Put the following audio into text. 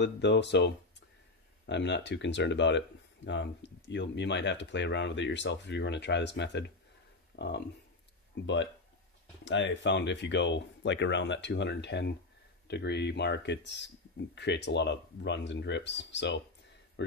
Though, so I'm not too concerned about it. You might have to play around with it yourself if you want to try this method. But I found if you go like around that 210 degree mark, it creates a lot of runs and drips. So we're